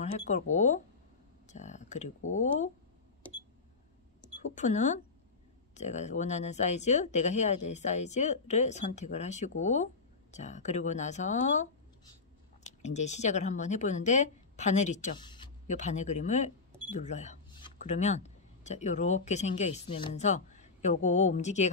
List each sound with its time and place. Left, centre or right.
0.0 s speech: left
4.6 s speech: left